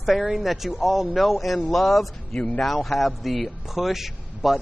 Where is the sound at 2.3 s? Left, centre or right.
Left.